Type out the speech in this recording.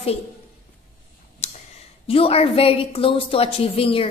Fate. You are very close to achieving your